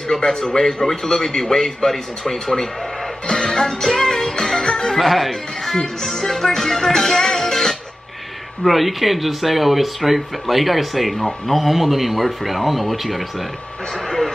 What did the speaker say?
Go back to the waves, bro. We could literally be wave buddies in 2020. I'm gay. Facts. I'm super duper gay. Bro, you can't just say that with a straight face. Like, you gotta say, no, no homo don't even work for that. I don't know what you gotta say.